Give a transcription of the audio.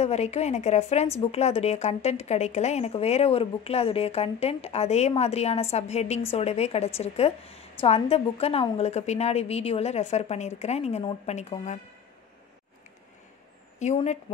வரைக்கும் எனக்கு ரெஃபரன்ஸ் புக்கில் அதோடைய கண்டென்ட் கிடைக்கல. எனக்கு வேறு ஒரு புக்கில் அதோடைய கண்டென்ட் அதே மாதிரியான சப் ஹெட்டிங்ஸோடவே கிடச்சிருக்கு. ஸோ அந்த புக்கை நான் உங்களுக்கு பின்னாடி வீடியோவில் ரெஃபர் பண்ணியிருக்கிறேன், நீங்கள் நோட் பண்ணிக்கோங்க. யூனிட்.